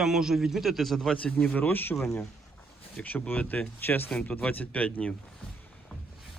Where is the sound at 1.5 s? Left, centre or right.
Left.